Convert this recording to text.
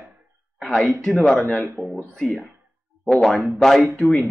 Height എന്ന് പറഞ്ഞാൽ OC ആണ്. അപ്പോൾ 1/2.